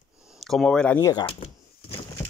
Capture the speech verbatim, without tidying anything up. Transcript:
Como veraniega.